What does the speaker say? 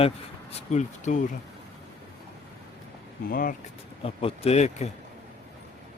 Скульптура. Маркт, апотеки.